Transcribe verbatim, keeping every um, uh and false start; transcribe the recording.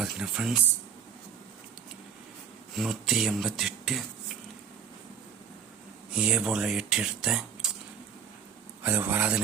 பார்த்தீங்கன்னா ஃப்ரெண்ட்ஸ், நூற்றி எண்பத்தெட்டு ஏ போர்டில் எட்டு எடுத்தேன். அது வராதுன்னு.